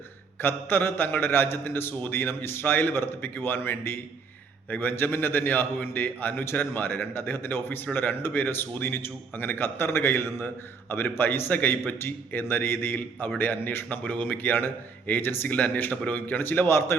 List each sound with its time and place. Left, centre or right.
0.4 s a man's voice: left